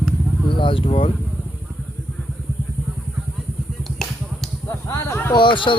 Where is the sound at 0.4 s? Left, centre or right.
Left.